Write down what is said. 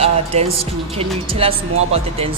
Dance Crew. Can you tell us more about the dance